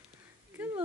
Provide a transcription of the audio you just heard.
Come